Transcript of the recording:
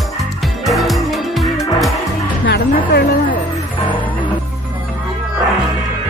നടന്നിട്ടുള്ളത്.